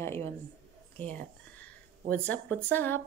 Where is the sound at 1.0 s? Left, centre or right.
Centre.